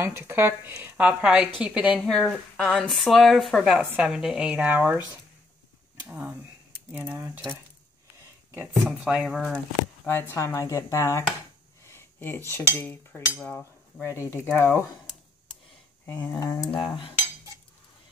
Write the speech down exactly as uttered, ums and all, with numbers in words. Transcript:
To cook. I'll probably keep it in here on slow for about seven to eight hours, um, you know, to get some flavor. And by the time I get back, it should be pretty well ready to go. And uh,